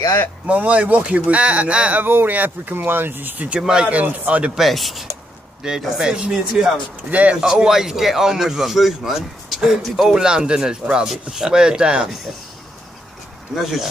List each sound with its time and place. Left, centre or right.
0.5 s speech: right
2.0 s speech: right
3.6 s a man's voice: centre
3.9 s speech: right
4.6 s a man's voice: centre
7.1 s speech: right
7.3 s a man's voice: centre
13.6 s speech: centre